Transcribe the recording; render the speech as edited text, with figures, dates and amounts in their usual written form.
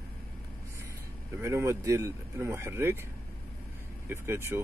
المعلومات ديال المحرك كيف كتشوف.